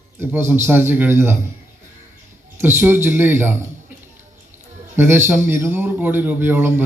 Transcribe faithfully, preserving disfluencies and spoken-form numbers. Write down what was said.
ഇപ്പോൾ സംസാരിച്ച് കഴിഞ്ഞതാണ്. തൃശ്ശൂർ ജില്ലയിലാണ് ഏകദേശം ഇരുന്നൂറ് കോടി രൂപയോളം.